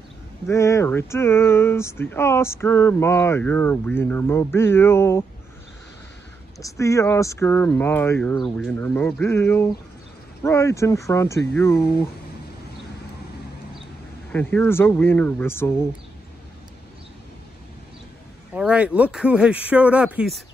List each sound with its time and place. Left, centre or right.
0.5 s speech: centre
6.6 s speech: centre
14.3 s speech: centre
18.5 s a man's voice: centre